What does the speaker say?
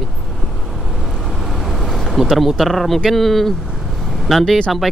Muter-muter mungkin nanti sampai.